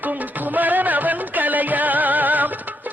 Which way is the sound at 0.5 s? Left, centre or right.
Right.